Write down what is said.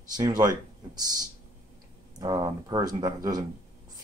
Seems like it's the person that doesn't.